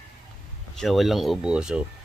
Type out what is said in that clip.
Siya walang ubo. So,